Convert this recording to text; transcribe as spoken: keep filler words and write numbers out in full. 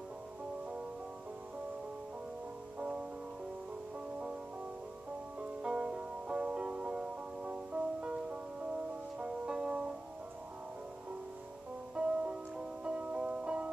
(no speech)